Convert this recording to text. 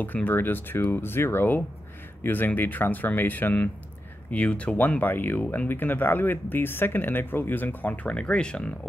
Converges to 0 using the transformation u to 1 by u, and we can evaluate the second integral using contour integration.